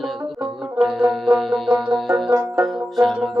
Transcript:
ফুটে। শালুক।